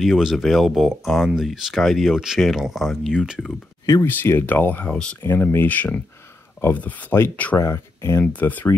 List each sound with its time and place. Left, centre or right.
0.0 s speech: centre
4.0 s speech: left
7.5 s speech: left
8.3 s speech: left